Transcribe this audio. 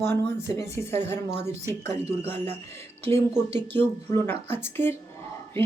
1176 Har Har Mahadev, Shiv Kali Durga Allah. Claim করতে কেউ ভুলো না। আজকের।